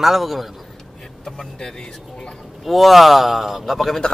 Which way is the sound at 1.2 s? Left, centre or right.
Centre.